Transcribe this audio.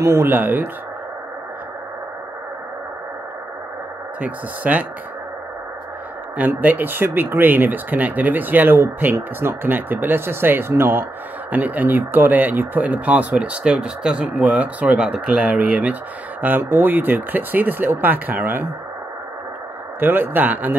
More load. Takes a sec. And it should be green if it's connected. If it's yellow or pink, it's not connected. But let's just say it's not, and you've got it and you've put in the password, it still just doesn't work. Sorry about the glary image. All you do, click, see this little back arrow? Go like that, and then